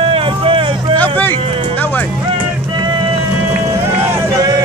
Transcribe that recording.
LB, that way.